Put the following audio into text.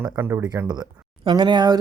കണ്ടുപിടിക്കേണ്ടത്. അങ്ങനെ ആ ഒരു